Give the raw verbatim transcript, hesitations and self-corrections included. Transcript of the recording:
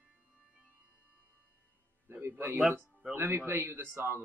Let me play you Left- this. Let me play you the song.